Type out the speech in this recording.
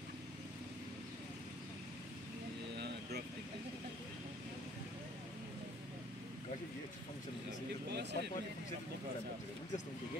Yeah, drafting.